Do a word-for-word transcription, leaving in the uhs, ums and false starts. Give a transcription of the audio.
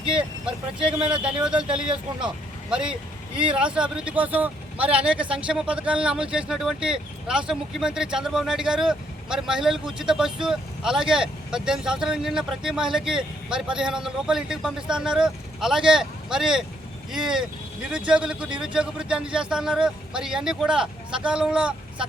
మరి ప్రత్యేకమైన ధన్యవాదాలు తెలియజేసుకుంటున్నాం. మరి ఈ రాష్ట్ర అభివృద్ధి కోసం మరి అనేక సంక్షేమ పథకాలను అమలు చేసినటువంటి రాష్ట్ర ముఖ్యమంత్రి చంద్రబాబు నాయుడు గారు మరి మహిళలకు ఉచిత బస్సు, అలాగే పద్దెనిమిది సంవత్సరాలు నిండిన ప్రతి మహిళకి మరి పదిహేను వందల రూపాయలు ఇంటికి పంపిస్తా అన్నారు. అలాగే మరి ఈ నిరుద్యోగులకు నిరుద్యోగ భృతి అందజేస్తా అన్నారు. మరి ఇవన్నీ కూడా సకాలంలో.